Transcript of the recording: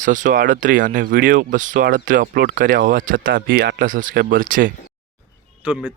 638 અને video 238 upload કર્યા હોવા છતાં બી આટલા સબસ્ક્રાઈબર છે. તો.